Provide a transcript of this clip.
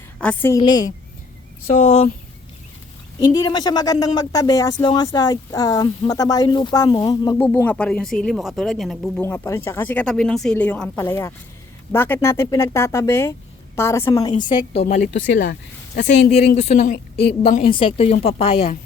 Sili. So, hindi naman siya magandang magtabi as long as like, mataba yung lupa mo, magbubunga pa rin yung sili mo. Katulad niya, nagbubunga pa rin siya. Kasi katabi ng sili yung ampalaya. Bakit natin pinagtatabi? Para sa mga insekto, malito sila. Kasi hindi rin gusto ng ibang insekto yung papaya.